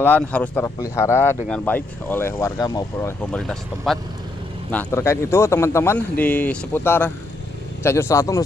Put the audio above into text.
Jalan harus terpelihara dengan baik oleh warga maupun oleh pemerintah setempat. Nah, terkait itu teman-teman di seputar Cianjur Selatan.